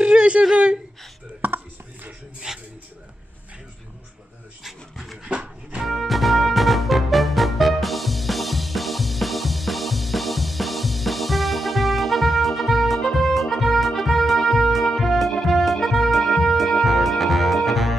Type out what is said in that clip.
Со мной.